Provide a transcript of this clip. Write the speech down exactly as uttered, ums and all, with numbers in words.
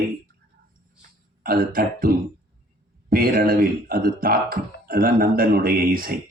அது தட்டும், பேரளவில் அது தாக்கும். அதுதான் நந்தனுடைய இசை.